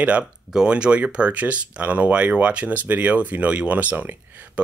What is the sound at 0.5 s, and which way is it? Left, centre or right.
Speech, centre.